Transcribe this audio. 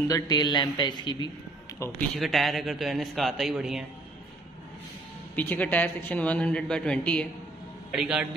सुंदर tail lamp है इसकी भी। और पीछे का टायर अगर तो NS का आता ही बढ़िया है। पीछे का टायर सेक्शन 100/20 है। गाड़ी गार्ड।